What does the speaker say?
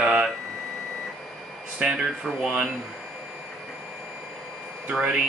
Got standard for one, threading.